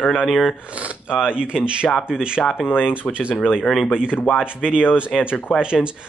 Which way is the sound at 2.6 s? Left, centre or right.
Left.